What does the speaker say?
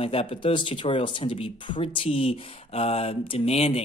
Like that, but those tutorials tend to be pretty demanding.